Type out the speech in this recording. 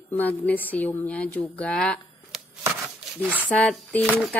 Magnesiumnya juga bisa tingkat.